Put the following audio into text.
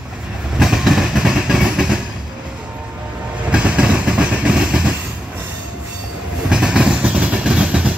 (no speech)